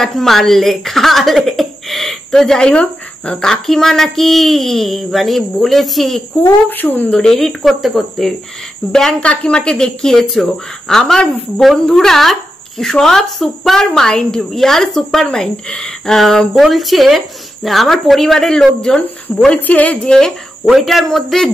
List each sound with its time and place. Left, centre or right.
0.0 s speech: centre
2.3 s speech: centre
2.7 s speech: left
3.3 s speech: centre
6.4 s a woman's voice: left
7.1 s speech: centre
9.2 s speech: left
16.2 s speech: centre
19.6 s a woman's voice: left
20.0 s speech: centre
20.6 s speech: centre